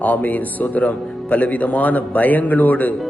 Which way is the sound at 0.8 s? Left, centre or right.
Left.